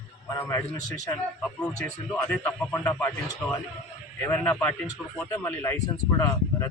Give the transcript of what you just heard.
మనం administration approve చేసిందో అదే తప్పకుండా పాటించుకోవాలి. ఎవరైనా పాటించుకోకపోతే మళ్ళీ లైసెన్స్ కూడా.